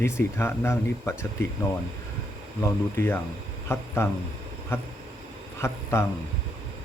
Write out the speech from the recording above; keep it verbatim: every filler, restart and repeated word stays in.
นิสีทะนั่งนิปัชชตินอน ลองดูตัวอย่าง พัตตัง พัต พัตตัง